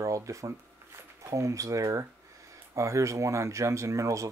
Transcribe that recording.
They're all different poems there. Here's one on gems and minerals of